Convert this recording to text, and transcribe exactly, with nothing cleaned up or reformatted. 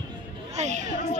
Ay.